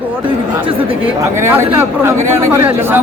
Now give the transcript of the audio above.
കോടതി വിധിച്ച സ്ഥിതിക്ക് അതിനപ്പുറം നമുക്കൊന്നും പറയാനില്ല.